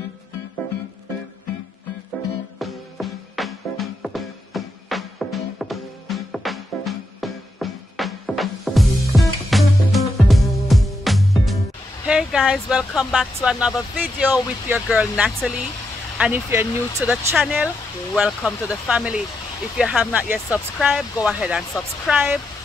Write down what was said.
Hey guys, welcome back to another video with your girl Natalie. And if you're new to the channel, welcome to the family. If you have not yet subscribed, go ahead and subscribe.